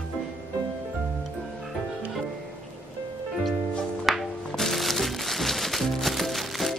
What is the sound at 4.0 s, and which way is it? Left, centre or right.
Music, centre.